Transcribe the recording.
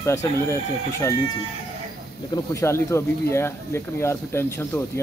पैसे मिल रहे थे, खुशहाली थी, लेकिन खुशहाली तो अभी भी है, लेकिन यार फिर टेंशन तो होती है।